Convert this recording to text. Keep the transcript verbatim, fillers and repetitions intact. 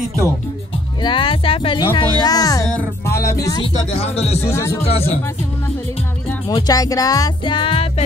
Gracias, feliz No podemos Navidad. Hacer malas visitas dejándole sucia su casa. Pasen una feliz Navidad. Muchas gracias.